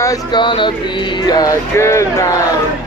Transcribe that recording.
It's gonna be a good night.